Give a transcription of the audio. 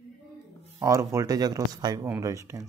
और voltage across 5 ohm resistance.